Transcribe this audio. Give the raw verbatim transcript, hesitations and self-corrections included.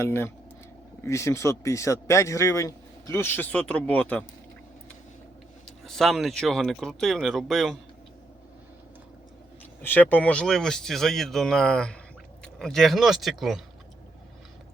вісімсот п'ятдесят п'ять гривень, плюс шістсот робота. Сам нічого не крутив, не робив. Ще по можливості заїду на діагностику.